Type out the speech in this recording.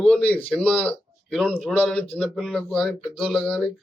Cinema హీరోని చూడాలని చిన్నపిల్లలకు కానీ పెద్దోళ్ళకు కానీ.